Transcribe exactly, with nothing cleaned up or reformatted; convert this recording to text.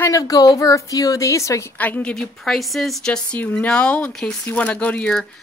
Kind of go over a few of these so I can give you prices just so you know, in case you want to go to your